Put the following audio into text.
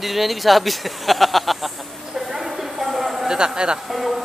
Di dunia ini bisa habis. Ayo tak, ayo tak.